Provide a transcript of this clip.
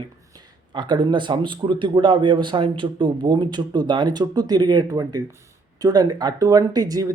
అక్కడున్న సంస్కృతి కూడా వ్యవసాయం చుట్టూ, భూమి చుట్టూ, దాని చుట్టూ తిరిగేటువంటిది. చూడండి, అటువంటి జీవితం.